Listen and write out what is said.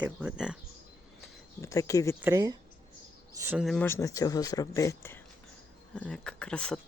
Буде. Бо такі вітри, що не можна цього зробити. Яка красота.